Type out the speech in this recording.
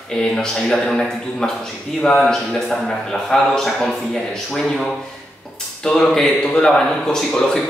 Nos ayuda a tener una actitud más positiva, nos ayuda a estar más relajados, a conciliar el sueño, todo el abanico psicológico.